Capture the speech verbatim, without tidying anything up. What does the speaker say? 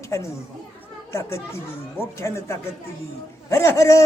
मोठ्यानं ताकद केली, मोठ्यानं ताकद केली. हर हर.